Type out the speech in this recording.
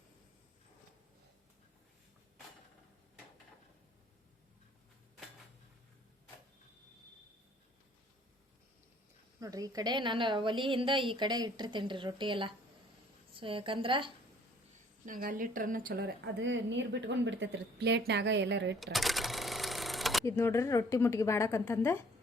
ನೋಡ್ರಿ, ಈ ಕಡೆ ನಾನು ಒಲಿಯಿಂದ ಈ ಕಡೆ ಇಟ್ಟಿರ್ತೇನೆ ರೀ ರೊಟ್ಟಿ ಎಲ್ಲ. ಸೊ ಯಾಕಂದ್ರೆ ನಂಗೆ ಅಲ್ಲಿಟ್ರನ್ನ ಚಲೋ ರೀ, ಅದು ನೀರು ಬಿಟ್ಕೊಂಡು ಬಿಡ್ತೈತೆ ರೀ ಪ್ಲೇಟ್ನಾಗ ಎಲ್ಲಾರು ಇಟ್ರೆ. ಇದು ನೋಡ್ರಿ, ರೊಟ್ಟಿ ಮುಟ್ಟಿಗೆ ಬಾಡಕಂತಂದು.